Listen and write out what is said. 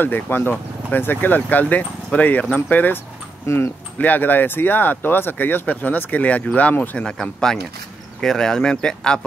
Cuando pensé que el alcalde Freddy Hernán Pérez le agradecía a todas aquellas personas que le ayudamos en la campaña, que realmente